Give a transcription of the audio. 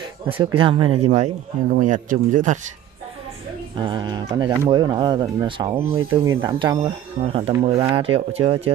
Nó xước cái răm hay là gì mấy, nhưng mà Nhật dùng dữ thật. Con này giá mới của nó là tận 64.800 cơ, khoảng tầm 13 triệu, chưa.